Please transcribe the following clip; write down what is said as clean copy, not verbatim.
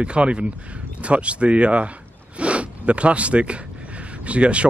You can't even touch the plastic because you get a shock.